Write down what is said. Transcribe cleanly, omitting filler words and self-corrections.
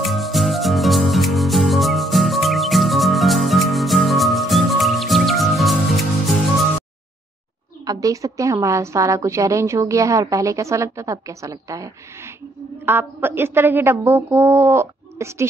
अब देख सकते हैं हमारा सारा कुछ अरेंज हो गया है और पहले कैसा लगता था अब कैसा लगता है। आप इस तरह के डब्बों को स्टिच।